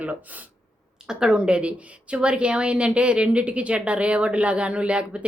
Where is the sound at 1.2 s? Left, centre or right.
Centre.